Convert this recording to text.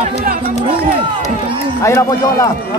Ayolah, pojok lah.